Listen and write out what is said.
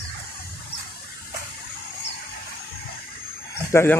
แต่ยัง